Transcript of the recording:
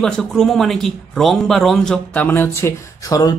পারছো ক্রোমো মানে কি? রং বা রঞ্জক, তার মানে হচ্ছে সরল।